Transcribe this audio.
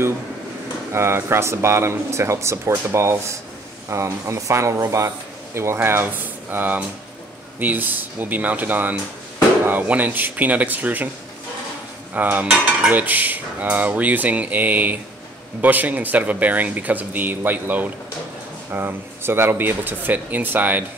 Across the bottom to help support the balls. On the final robot, it will have, these will be mounted on 1-inch peanut extrusion, which we're using a bushing instead of a bearing because of the light load. So that'll be able to fit inside.